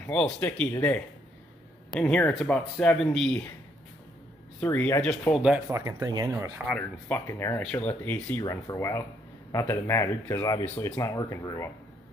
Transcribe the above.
A little sticky today. In here it's about 73. I just pulled that fucking thing in. It was hotter than fucking there. I should have let the AC run for a while. Not that it mattered, because obviously it's not working very well.